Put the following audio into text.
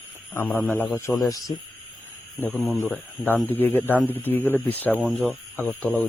আমরা মেলাঘর চলে এসেছি। দেখুন বন্ধুরা, ডান দিক দিয়ে গেলে বিশ্রামগঞ্জ, আগরতলা।